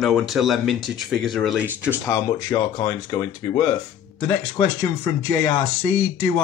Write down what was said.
Know until them mintage figures are released just how much your coin's going to be worth. The next question from JRC, do